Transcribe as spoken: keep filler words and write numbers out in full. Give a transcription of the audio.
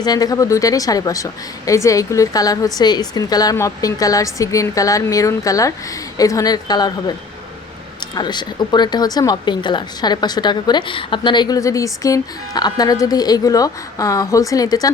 Design দেখাবো, দুইটারই সাড়ে পাঁচশো। এই যে এইগুলির কালার হচ্ছে skin colour, mauve pink colour, sea green colour, maroon colour, এই ধরনের কালার হবে। আর উপরেরটা হচ্ছে mop pink colour, সাড়ে পাঁচশো টাকা করে। আপনারা এগুলো যদি স্কিন, আপনারা যদি এইগুলো হোলসেল নিতে চান।